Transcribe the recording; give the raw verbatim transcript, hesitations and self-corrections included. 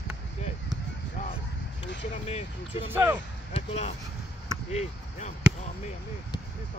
Ok, bravo. Soluzione a me, soluzione a me. Eccola. Sì, andiamo. No, a me, a me. A me sta.